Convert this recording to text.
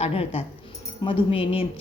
आढळतात. मधुमेह.